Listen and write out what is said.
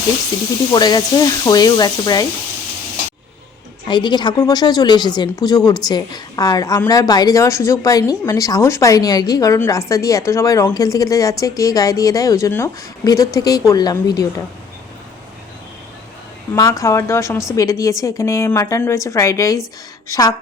City ফিটি পড়ে গেছে, হয়েও গেছে প্রায়। আর এইদিকে ঠাকুর মশাই চলে এসেছেন, পুজো করছে। আর আমরা বাইরে যাওয়ার সুযোগ পাইনি, মানে সাহস পাইনি আর কি, কারণ রাস্তা দিয়ে এত সবাই রং খেলতে খেলতে যাচ্ছে, কে গায়ে দিয়ে দেয়, ওই জন্য ভেতর থেকেই করলাম ভিডিওটা। মা খাবার দাবার সমস্ত বেড়ে দিয়েছে। এখানে মাটন রয়েছে, ফ্রাইড রাইস, শাক।